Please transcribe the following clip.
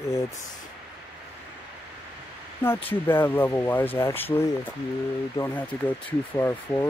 It's not too bad level-wise, actually, if you don't have to go too far forward.